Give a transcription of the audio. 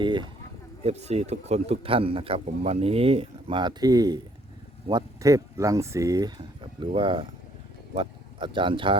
FC ทุกคนทุกท่านนะครับ ผมวันนี้มาที่ วัดเทพรังสีครับหรือว่า วัดอาจารย์ช้าง